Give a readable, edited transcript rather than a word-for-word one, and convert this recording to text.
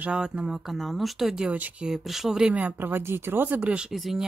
Пожаловать на мой канал. Ну что, девочки, пришло время проводить розыгрыш. Извиняюсь.